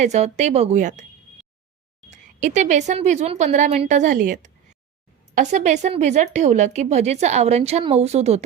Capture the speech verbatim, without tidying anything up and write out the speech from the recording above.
ते बघूयात. इथे बेसन भिजवून पंधरा मिनिटं झाली आहेत. असं बेसन भिजत ठेवलं की भजीचं आवरण छान मऊसूत होतं.